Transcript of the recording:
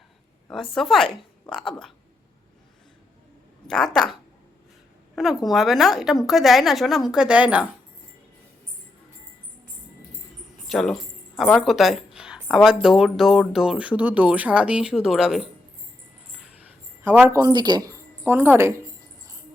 আবার সোফায়, বাবা টাটা। শোনা ঘুমাবে না, এটা মুখে দেয় না, শোনা মুখে দেয় না। চলো আবার কোথায়? আবার দৌড় দৌড় দৌড়, শুধু দৌড়, সারাদিন শুধু দৌড়াবে। আবার কোন দিকে, কোন ঘরে?